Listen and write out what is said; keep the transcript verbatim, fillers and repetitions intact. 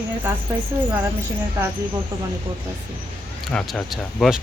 এর কাজ পাইছি, ওই ভাড়া মেশিনের কাজই বর্তমানে করতেছি। আচ্ছা আচ্ছা, বয়স।